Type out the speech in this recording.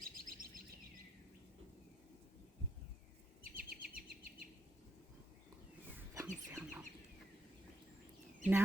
ฟังเสียงนก